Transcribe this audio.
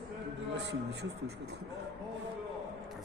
Лосина чувствуешь, как?